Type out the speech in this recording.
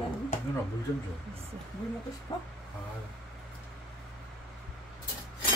누나 물 좀 줘. 물 먹고 싶어? 아.